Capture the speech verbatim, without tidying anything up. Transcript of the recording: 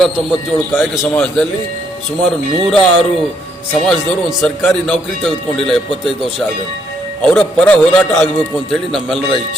ತೊಂಬತ್ತೇಳು ಕಾಯಕ ಸಮಾಜದಲ್ಲಿ ಸುಮಾರು ನೂರ ಆರು ಸಮಾಜದವರು ಒಂದು ಸರ್ಕಾರಿ ನೌಕರಿ ತೆಗೆದುಕೊಂಡಿಲ್ಲ ಎಪ್ಪತ್ತೈದು ವರ್ಷ ಆದರೆ. ಅವರ ಪರ ಹೋರಾಟ ಆಗಬೇಕು ಅಂತೇಳಿ ನಮ್ಮೆಲ್ಲರ ಇಚ್ಛೆ.